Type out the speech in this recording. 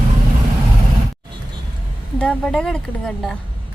ഇതവിടെ കിടക്കണ കണ്ട.